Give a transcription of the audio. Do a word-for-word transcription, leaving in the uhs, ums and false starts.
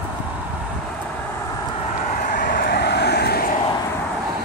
(no speech)